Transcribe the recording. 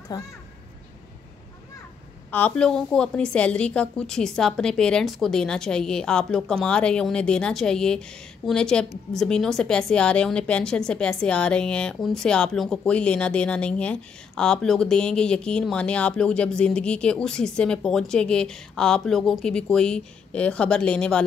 था। आप लोगों को अपनी सैलरी का कुछ हिस्सा अपने पेरेंट्स को देना चाहिए। आप लोग कमा रहे हैं, उन्हें देना चाहिए। उन्हें चाहे ज़मीनों से पैसे आ रहे हैं, उन्हें पेंशन से पैसे आ रहे हैं, उनसे आप लोगों को कोई लेना देना नहीं है। आप लोग देंगे, यकीन माने, आप लोग जब ज़िंदगी के उस हिस्से में पहुंचेंगे, आप लोगों की भी कोई ख़बर लेने वाला।